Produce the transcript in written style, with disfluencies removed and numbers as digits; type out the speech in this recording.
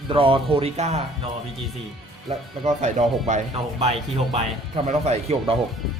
Draw โทริก้า ดอ PG 4 แล้วก็ใส่ดอ6ใบ ดอ6ใบคีย์6ใบ ทำไมต้องใส่คีย์6ดอ6